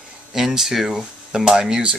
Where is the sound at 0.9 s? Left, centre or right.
Centre.